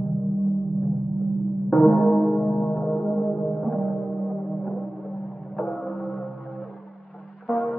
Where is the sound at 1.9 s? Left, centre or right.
Left.